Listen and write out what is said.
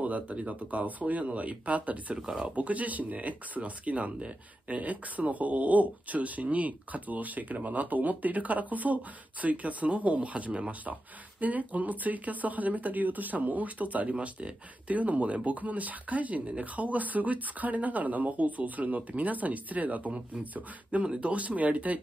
だったりだとか、そういうのがいっぱいあったりするから、僕自身ね、X が好きなんで、X の方を中心に活動していければなと思っているからこそ、ツイキャスの方も始めました。でね、このツイキャスを始めた理由としてはもう一つありまして、っていうのもね、僕もね、社会人でね、顔がすごい疲れながら生放送するのって皆さんに失礼だと思ってるんですよ。でもね、どうしてもやりたい。